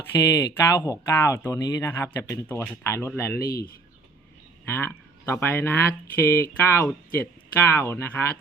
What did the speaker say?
K969 ตัวนี้นะครับ จะเป็นตัวสไตล์รถแรลลี่ นะฮะต่อไปนะฮะ K979 นะคะ